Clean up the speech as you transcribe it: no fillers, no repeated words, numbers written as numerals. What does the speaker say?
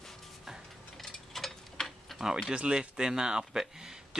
Right, we're just lifting that up a bit.